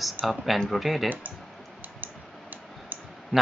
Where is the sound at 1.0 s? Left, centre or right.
Right.